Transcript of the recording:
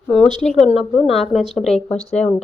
Mostly ఇక్కడ ఉన్నప్పుడు నాకు నచ్చిన బ్రేక్ఫాస్ట్లే ఉంటాయి.